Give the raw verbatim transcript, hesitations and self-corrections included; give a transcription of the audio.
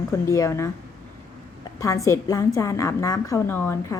คนเดียวนะ ทานเสร็จล้างจานอาบน้ำเข้านอนค่ะ